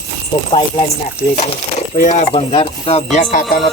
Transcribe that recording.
તો પાઇપલાઇન નાખવી એટલે. પછી આ ભંગાર બે ખાતાનો.